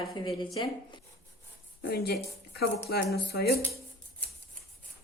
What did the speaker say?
Tarifi vereceğim. Önce kabuklarını soyup.